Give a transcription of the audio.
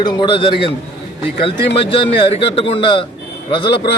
కూడా జరిగింది. ఈ కల్తీ మద్యాన్ని అరికట్టకుండా ప్రజల